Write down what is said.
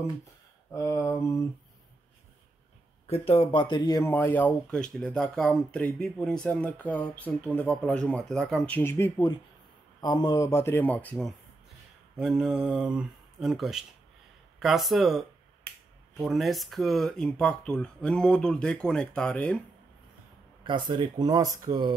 câtă baterie mai au căștile. Dacă am 3 bipuri, înseamnă că sunt undeva pe la jumate. Dacă am 5 bipuri, am baterie maximă în căști. Ca să pornesc impactul în modul de conectare, ca să recunoască.